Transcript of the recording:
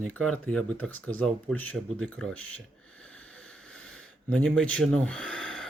Карти, я би так сказав, Польща буде краще. На Німеччину.